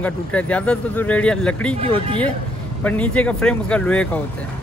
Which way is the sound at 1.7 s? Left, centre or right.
Centre.